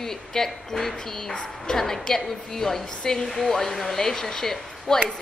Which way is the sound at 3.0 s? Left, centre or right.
Left.